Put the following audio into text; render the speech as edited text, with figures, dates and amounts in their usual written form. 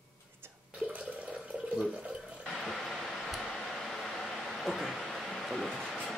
Ok, allora.